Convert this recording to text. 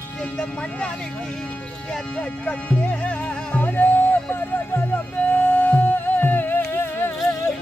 இந்த மன்னனுக்கு ஏற்ற கண்ணே. மரகதமே.